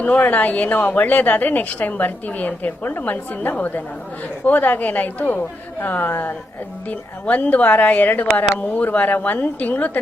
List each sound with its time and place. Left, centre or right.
0.0 s a woman's voice: left